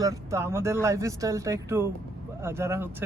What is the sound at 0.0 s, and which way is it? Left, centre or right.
A man's voice, centre.